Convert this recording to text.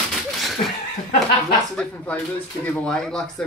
Lots of different flavours to give away. Like I said,